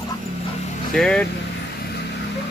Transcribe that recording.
Sit.